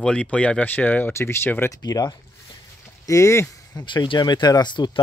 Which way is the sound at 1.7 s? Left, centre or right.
Left.